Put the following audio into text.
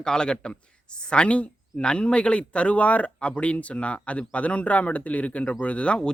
காலகட்டம். சனி நன்மைகளை தருவார் அப்படின்னு சொன்னால் அது 11ஆம் இடத்தில் இருக்கின்ற பொழுது தான்.